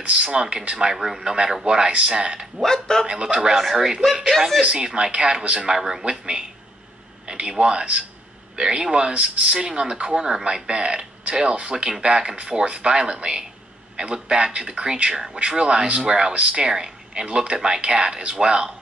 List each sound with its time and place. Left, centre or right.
0.0 s speech: right
1.2 s speech: right
2.6 s a man's voice: centre
3.1 s speech: right
3.3 s speech: centre
4.6 s speech: right
5.8 s speech: centre
6.0 s speech: right
9.1 s speech: right
9.5 s speech: right